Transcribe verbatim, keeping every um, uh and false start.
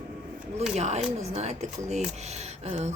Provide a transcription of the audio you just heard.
лояльно, знаєте, коли е,